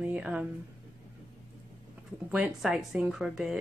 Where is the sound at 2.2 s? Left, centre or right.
Centre.